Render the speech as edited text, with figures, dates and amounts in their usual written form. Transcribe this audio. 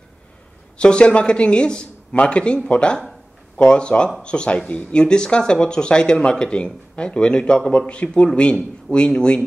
Social marketing is marketing for the cause of society. You discuss about societal marketing, right? When we talk about triple win, win, win,